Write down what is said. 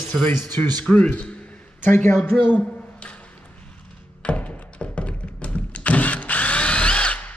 To these two screws. Take our drill.